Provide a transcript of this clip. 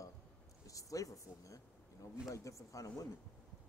It's flavorful, man. You know, we like different kind of women.